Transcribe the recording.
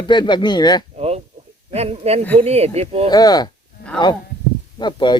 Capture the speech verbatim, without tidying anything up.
เป็นแบบนี้ไหม โอ้แม่นแม่นผู้นี้ติปู เออ เอามาเปิด